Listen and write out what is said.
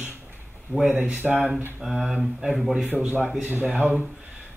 Where they stand, everybody feels like this is their home.